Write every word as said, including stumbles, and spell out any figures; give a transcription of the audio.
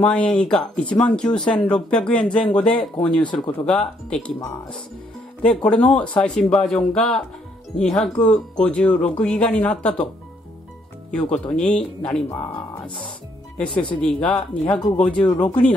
まん円以下、いちまんきゅうせんろっぴゃくえん前後で購入することができます。で、これの最新バージョンがにひゃくごじゅうろくギガになったということになります。エスエスディーがにひゃくごじゅうろくに。